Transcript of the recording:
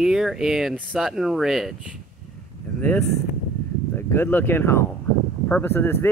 Here in Sutton Ridge. And this is a good looking home. Purpose of this video.